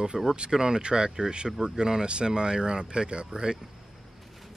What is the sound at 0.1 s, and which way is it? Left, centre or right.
Speech, centre.